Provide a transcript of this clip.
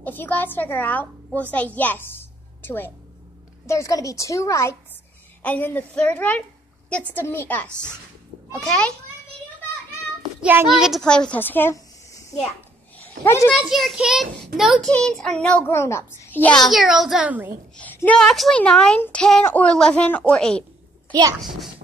If you guys figure out, we'll say yes to it. There's going to be two rights, and then the third right gets to meet us. Okay? Yeah, and you get to play with us, okay? Yeah. Unless you're a kid, no teens or no grown-ups. Yeah. 8-year-olds only. No, actually 9, 10, or 11, or 8. Yeah.